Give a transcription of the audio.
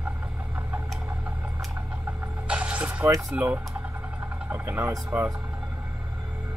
It's quite slow. Okay, now it's fast.